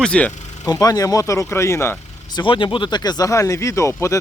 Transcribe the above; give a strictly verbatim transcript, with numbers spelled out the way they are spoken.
Друзі, компанія Мотор Україна. Сьогодні буде таке загальне відео по.